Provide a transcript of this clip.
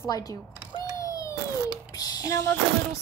Slide to. And I love the little